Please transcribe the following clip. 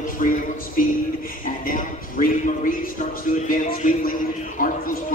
Trio of speed, and now Dream Marie starts to advance sweetly. Artful.